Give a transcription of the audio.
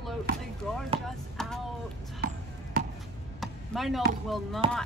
Absolutely gorgeous out. My nose will not